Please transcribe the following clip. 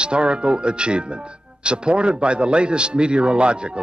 Historical achievement, supported by the latest meteorological